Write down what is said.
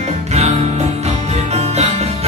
Nang bangin an.